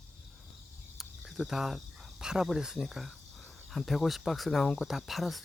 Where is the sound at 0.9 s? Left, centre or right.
Centre.